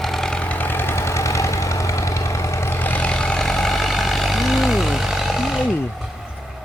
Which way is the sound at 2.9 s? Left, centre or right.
Left.